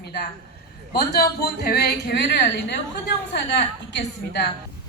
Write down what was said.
먼저 본 대회의 개회를 알리는 환영사가 있겠습니다.